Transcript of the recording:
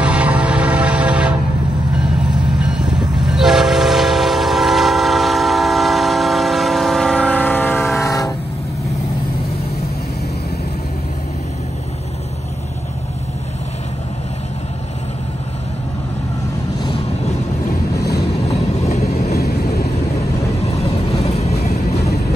(no speech)